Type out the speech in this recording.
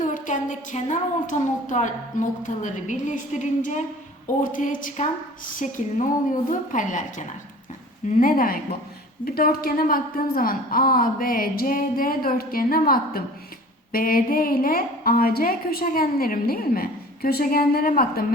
Dörtgende kenar orta noktaları birleştirince ortaya çıkan şekil ne oluyordu? Paralel kenar. Ne demek bu? Bir dörtgene baktığım zaman A, B, C, D dörtgenine baktım. BD ile AC köşegenlerim değil mi? Köşegenlere baktım.